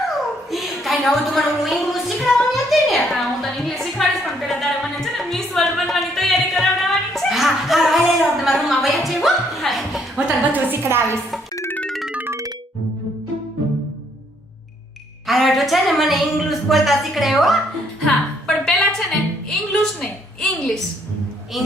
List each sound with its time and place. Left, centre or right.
0.5 s music: centre
10.2 s a woman's voice: centre
10.7 s a woman's voice: right
15.3 s a woman's voice: centre
18.0 s music: centre
19.5 s a woman's voice: centre